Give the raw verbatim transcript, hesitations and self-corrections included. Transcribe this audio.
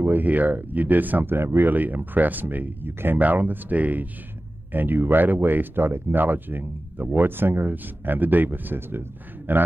Were here, you did something that really impressed me. You came out on the stage and you right away started acknowledging the Ward Singers and the Davis Sisters. And I